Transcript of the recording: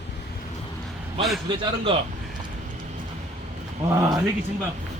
마늘 두 대 자른 거. 와, 여기 정말.